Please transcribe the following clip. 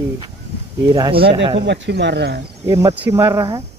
ये रहा उधर देखो मच्छी मार रहा है, ये मच्छी मार रहा है।